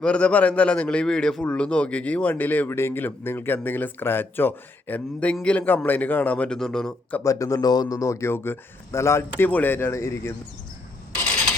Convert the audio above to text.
വെറുതെ പറയുന്നതല്ല, നിങ്ങൾ ഈ വീഡിയോ ഫുള്ള് നോക്കി ഈ വണ്ടിയിൽ എവിടെയെങ്കിലും നിങ്ങൾക്ക് എന്തെങ്കിലും സ്ക്രാച്ചോ എന്തെങ്കിലും കംപ്ലൈൻറ്റ് കാണാൻ പറ്റുന്നുണ്ടോ എന്ന് നോക്കി നോക്ക്. നല്ല അടിപൊളിയായിട്ടാണ് ഇരിക്കുന്നത്.